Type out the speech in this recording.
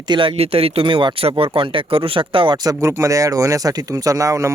माहिती लागली तरी तुम्ही व्हॉट्सअपवर कॉन्टॅक्ट करू शकता. व्हॉट्सअप ग्रुपमध्ये ॲड होण्यासाठी तुमचं नाव, नंबर.